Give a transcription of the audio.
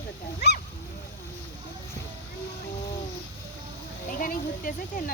এখানে ঘুরতে এসেছেন?